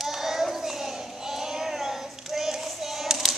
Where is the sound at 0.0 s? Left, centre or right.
Centre.